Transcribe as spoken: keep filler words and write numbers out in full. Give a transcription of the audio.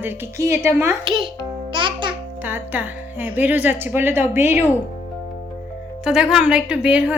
কি এটা মা? টাটা। টাটা। হ্যাঁ, বেরো যাচ্ছে, বলে দাও বেরো। তো দেখো আমরা একটু বের।